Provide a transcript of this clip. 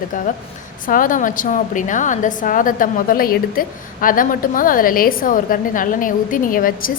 சாதம் வச்சோம் அப்படின்னா அந்த சாதத்தை முதல்ல எடுத்து அதை மட்டுமாவது அதில் லேசாக ஒரு கரண்டி நல்லெண்ணெயை ஊற்றி நீங்கள் வச்சு.